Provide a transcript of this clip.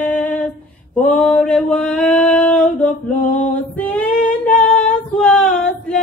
For a world of lost sinners was slain.